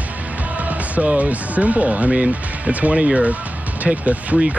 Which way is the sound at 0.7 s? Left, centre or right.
Right.